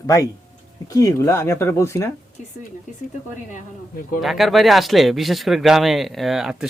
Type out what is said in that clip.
ভাই কি এগুলা আমি আপনারা বলছি না? কিছুই না, কিছুই তো করি না এখনো। ঢাকার বাইরে আসলে বিশেষ করে গ্রামে আত্মীয়।